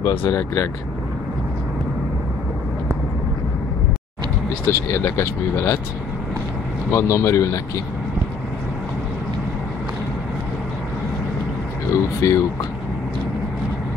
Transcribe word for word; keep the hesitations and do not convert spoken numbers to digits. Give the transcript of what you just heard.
Az öreg Greg. Biztos érdekes művelet. Gondolom, örül neki. Jó fiúk.